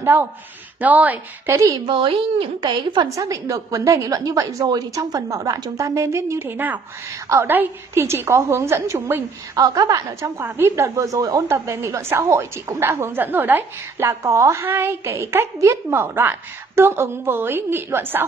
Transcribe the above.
Đâu. Rồi, thế thì với những cái phần xác định được vấn đề nghị luận như vậy rồi thì trong phần mở đoạn chúng ta nên viết như thế nào? Ở đây thì chị có hướng dẫn chúng mình, các bạn ở trong khóa VIP đợt vừa rồi ôn tập về nghị luận xã hội, chị cũng đã hướng dẫn rồi đấy, là có hai cái cách viết mở đoạn tương ứng với nghị luận xã.